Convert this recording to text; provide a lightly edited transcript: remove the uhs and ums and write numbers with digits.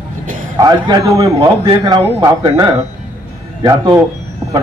आज का जो मैं मॉब देख रहा हूँ, माफ करना, या तो।